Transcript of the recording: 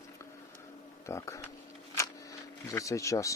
Так. За цей час.